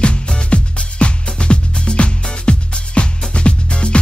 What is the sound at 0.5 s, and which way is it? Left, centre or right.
Music, left.